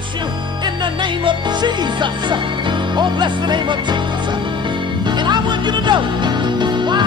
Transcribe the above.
You in the name of Jesus. Oh, bless the name of Jesus. And I want you to know why.